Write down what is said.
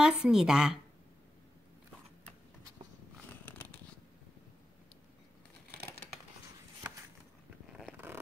나왔습니다.